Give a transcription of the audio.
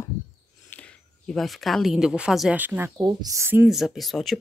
E vai ficar lindo. Eu vou fazer, acho que na cor cinza, pessoal. Tipo